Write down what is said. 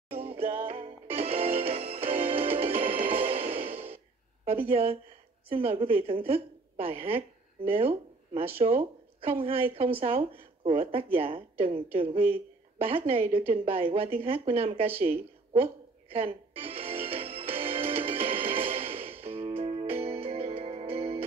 Và bây giờ xin mời quý vị thưởng thức bài hát Nếu, mã số 0206 của tác giả Trần Trường Huy. Bài hát này được trình bày qua tiếng hát của nam ca sĩ Quốc Khanh.